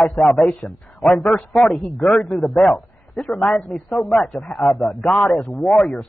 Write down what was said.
Salvation. Or in verse 40, He girds me with a belt. This reminds me so much of God as warrior.